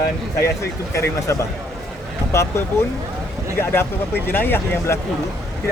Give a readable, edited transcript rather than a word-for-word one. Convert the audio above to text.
Dan saya rasa itu perkara yang munasabah. Apa-apa pun, tidak ada apa-apa jenayah yang berlaku, tidak.